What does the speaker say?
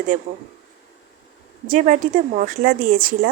দেব। যে বাটিতে মশলা দিয়েছিলাম।